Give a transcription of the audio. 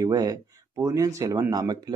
वह पोन्नियिन सेल्वन नामक फिल्म।